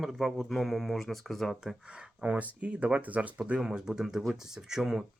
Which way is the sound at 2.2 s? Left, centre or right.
Right.